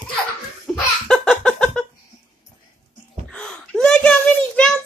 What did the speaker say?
Look how many bouncy.